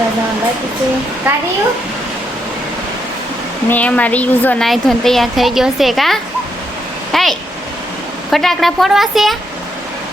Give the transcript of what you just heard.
જવાનું બાકી છે. કા રિયુ? ને એમાં રિયુ જો નાઈ ધોઈને તૈયાર થઈ ગયો છે. કા હે, ફટાકડા ફોડવા છે?